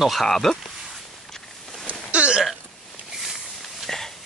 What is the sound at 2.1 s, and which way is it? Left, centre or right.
Hiccup, right.